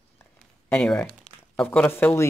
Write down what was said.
Anyway, I've got to fill